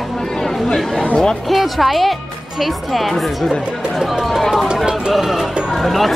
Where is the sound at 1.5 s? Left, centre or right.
Centre.